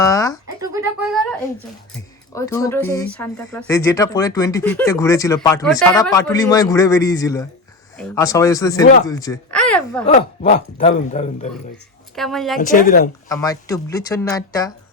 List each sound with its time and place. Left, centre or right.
0.0 s a sound: centre
0.7 s a woman's voice: centre
10.4 s speech: centre
12.1 s a woman's voice: centre
12.5 s speech: left
13.2 s speech: centre